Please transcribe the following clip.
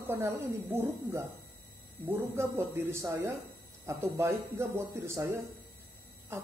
Hal ini buruk nggak? Buruk nggak buat diri saya? Atau baik nggak buat diri saya?